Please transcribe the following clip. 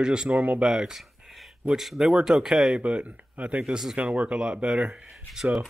They're just normal bags, which they worked okay, but I think this is going to work a lot better. So.